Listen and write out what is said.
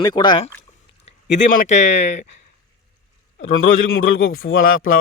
అన్నీ కూడా ఇది మనకి 2 రోజులకి 3 రోజులకి ఒక పువ్వు అలా.